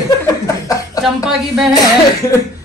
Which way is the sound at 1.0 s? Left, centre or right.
Centre.